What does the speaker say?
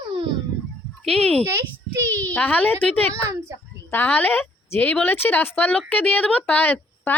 কি? টেস্টি। তাহলে তুই তো তাহলে যেই বলেছি রাস্তার লোককে দিয়ে দেবো, তাই।